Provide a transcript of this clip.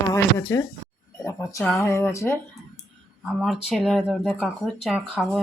হয়ে গেছে, দেখো চা হয়ে গেছে। আমার ছেলে তোমাদের কাকু চা খাবো।